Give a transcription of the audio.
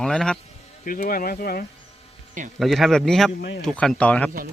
แล้วนะครับ ถือสว่านมาสว่านมา เราจะทำแบบนี้ครับ ทุกขั้นตอนครับ